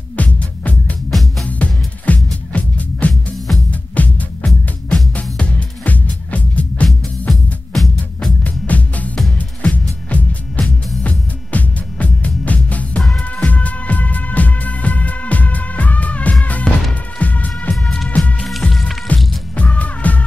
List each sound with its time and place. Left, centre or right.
0.1 s music: left
3.3 s music: centre
3.9 s music: left
6.9 s music: centre
8.5 s music: left
17.8 s music: centre
19.5 s music: left